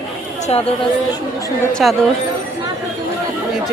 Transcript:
চাদর আছে, সুন্দর সুন্দর চাদর। এই যে।